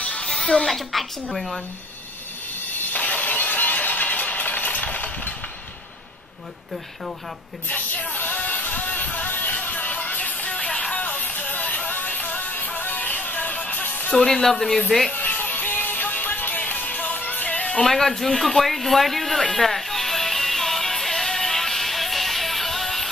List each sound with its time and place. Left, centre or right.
0.0 s a sound: left
0.3 s a sound: left
0.7 s a woman's voice: centre
3.0 s a sound: left
7.6 s music: left
10.5 s music: left
11.0 s music: left
14.1 s speech: centre
15.1 s music: left
17.6 s music: left
17.8 s a woman's voice: centre
19.5 s music: centre